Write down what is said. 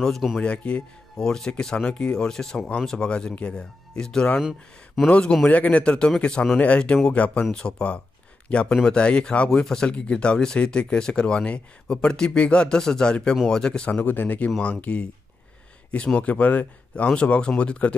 मनोज घुमरिया की ओर से किसानों की ओर से आम सभा का आयोजन किया गया। इस दौरान मनोज घुमरिया के नेतृत्व में किसानों ने एसडीएम को ज्ञापन सौंपा। ज्ञापन में बताया कि खराब हुई फसल की गिरदावरी सही तरीके से करवाने व प्रति बीघा 10,000 रुपये मुआवजा किसानों को देने की मांग की। इस मौके पर आम सभा को संबोधित करते।